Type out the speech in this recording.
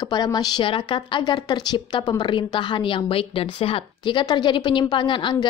Kepada masyarakat agar tercipta pemerintahan yang baik dan sehat. Jika terjadi penyimpangan anggaran